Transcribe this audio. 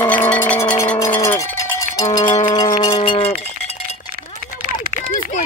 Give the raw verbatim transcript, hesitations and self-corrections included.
Not in the white jersey.